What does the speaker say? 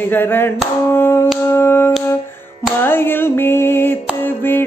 சரணம். மயில் மீது.